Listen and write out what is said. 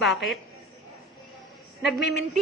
Bakit? Nagmiminti.